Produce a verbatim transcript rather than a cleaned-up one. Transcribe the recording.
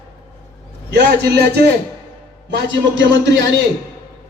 या जिल्ह्याचे माजी मुख्यमंत्री आणि.